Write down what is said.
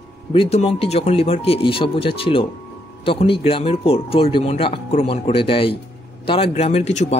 বৃদ্ধ মংটি যখন লিভারকে এইসব বোঝাচ্ছিল, তখনই গ্রামের উপর ট্রোল ডেমনরা আক্রমণ করে দেয়। তারা গ্রামের কিছু